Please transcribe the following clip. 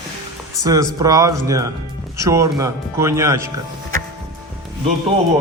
Це справжня чорна конячка. До того.